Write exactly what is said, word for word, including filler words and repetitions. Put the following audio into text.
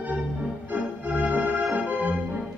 (no speech)